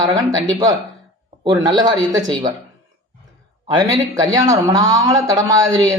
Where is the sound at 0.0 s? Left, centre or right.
Centre.